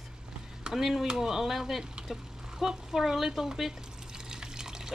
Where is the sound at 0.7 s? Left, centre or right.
Centre.